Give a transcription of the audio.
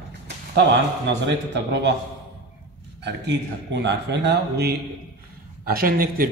طبعا نظرية التجربة أكيد هتكون عارفينها، وعشان نكتب.